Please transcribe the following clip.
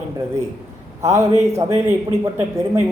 ஆகவே சபையில் இப்படிப்பட்ட பெருமை.